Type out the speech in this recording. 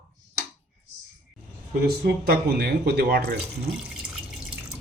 కొద్దిగా సూప్ తక్కువ ఉంది, కొద్దిగా వాటర్ వేస్తున్నాం.